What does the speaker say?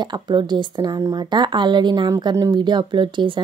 Upload చేస్తున్నాను అనమాట. Already నామకరణం వీడియో అప్లోడ్ చేశాను.